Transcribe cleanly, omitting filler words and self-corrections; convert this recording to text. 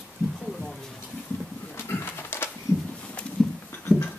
Pull it all the way out. Yeah.